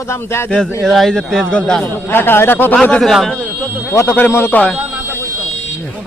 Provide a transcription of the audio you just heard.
তেজ, এরা এই যে তেজগোল ধান। কাকা, এটা কত বলতেছে দাম? কত করে মনে কয়?